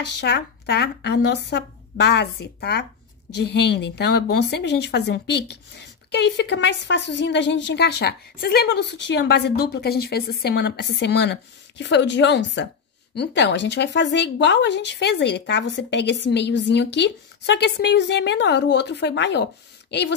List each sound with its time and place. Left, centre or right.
0.2 s a woman's voice: left